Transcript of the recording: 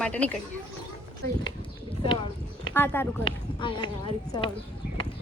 માટે નીકળીએ. રિક્ષાવાળું. આ તારું ઘર. આ રિક્ષાવાળું.